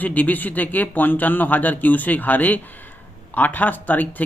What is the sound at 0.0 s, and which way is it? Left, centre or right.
Speech, left.